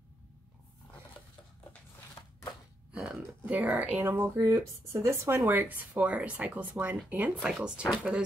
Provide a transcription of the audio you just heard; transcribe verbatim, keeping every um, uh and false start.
Um, there are animal groups. So this one works for cycles one and cycles two for those.